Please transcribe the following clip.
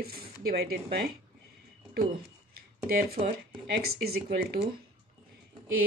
Divided by 2. Therefore, x is equal to a.